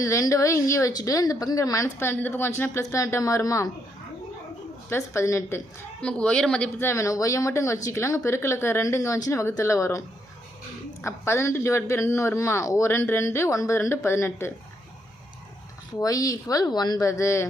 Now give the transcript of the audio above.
ரெண்டு ஒய் இங்கேயே வச்சுட்டு இந்த பக்கம் -18 இந்த பக்கம் வந்துச்சுன்னா +18 மாறுமா? +18. நமக்கு ஒய்யோட மதிப்பு தான் வேணும். ஒய்யை மட்டும் இங்கே வச்சுக்கலாம். இங்கே பெருக்கலுக்கு ரெண்டு இங்கே வந்துச்சுன்னா வகுத்தில் வரும். அப்போ 18 டிவைட் பை 2ன்னு வருமா? ஓ ரெண்டு ரெண்டு, ஒன்பது ரெண்டு 18. Y equal 9.